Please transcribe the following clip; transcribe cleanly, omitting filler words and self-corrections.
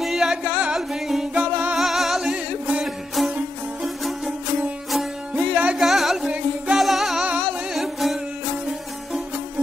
Niyə qəlbin qaralıbdır? Niyə qəlbin qaralıbdır?